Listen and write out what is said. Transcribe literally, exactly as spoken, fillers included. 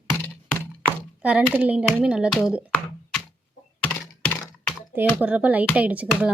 Current இல்லைன்றாலுமே நல்லா தோது. தேவைப்படுறப்ப லைட்டாக இடிச்சுக்கலாம்.